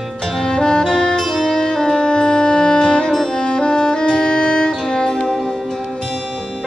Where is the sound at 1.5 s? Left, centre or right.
Centre.